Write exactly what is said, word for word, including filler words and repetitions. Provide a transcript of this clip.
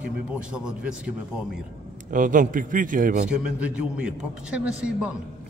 Kemi bo shtatëdhjetë vjet, s'kemi pa mirë. Edhe don pikpyetje i ban. S'kemi ndëgju mirë. Po pse nëse i ban?